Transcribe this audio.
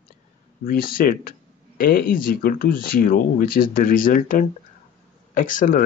We set A is equal to 0, which is the resultant acceleration.